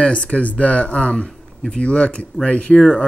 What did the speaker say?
This because the if you look right here